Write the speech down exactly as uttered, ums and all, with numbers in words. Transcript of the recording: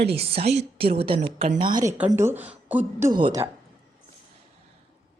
ಸಾಯುತ್ತಿರುವುದನ್ನು ಕಣ್ಣಾರೆ ಕಂಡು ಕುದ್ದು ಹೋದ.